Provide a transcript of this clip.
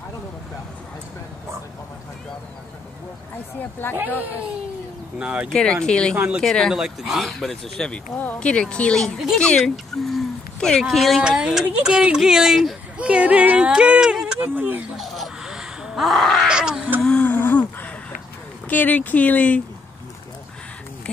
I see a black dog. Nah, Get her, Keely. Get her. Yukon looks kind of like the Jeep, but it's a Chevy. Oh. Get her, Keely. Get her. Get her, Keely. Get her, Keely. Get her, get her. Get her, Keely.